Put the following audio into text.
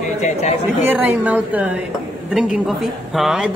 Here I'm out drinking coffee. हाँ।